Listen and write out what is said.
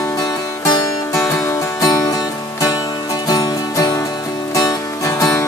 (no speech)